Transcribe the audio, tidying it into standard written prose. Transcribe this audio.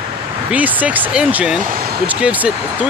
V6 engine, which gives it